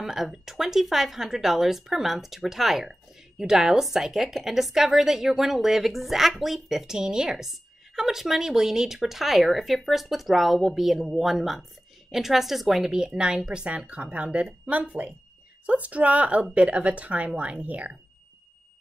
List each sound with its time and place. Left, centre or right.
0.0 s a woman's voice: centre